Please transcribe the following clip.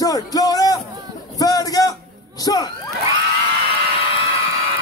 Kör! Klara, färdiga, kör!